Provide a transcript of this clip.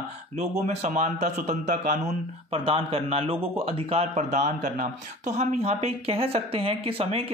लोगों में समानता, स्वतंत्रता, कानून प्रदान करना, लोगों को अधिकार प्रदान करना। तो हम यहाँ पे कह सकते हैं कि समय के।